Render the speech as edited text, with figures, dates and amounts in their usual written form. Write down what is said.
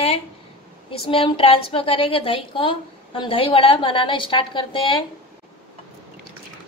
इसमें हम ट्रांसफ़र करेंगे दही को। हम दही वड़ा बनाना स्टार्ट करते हैं।